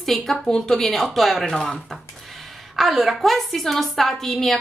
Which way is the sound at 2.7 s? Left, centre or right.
Centre.